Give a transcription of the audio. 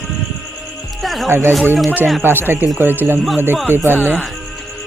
আর guys, এই ম্যাচে আমি 5টা কিল করেছিলাম, তোমরা দেখতেই পারলে।